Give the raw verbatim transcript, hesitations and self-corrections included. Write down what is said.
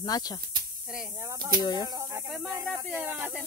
Nacha. Tres. Digo yo. Ah, pues más rápido van a hacer.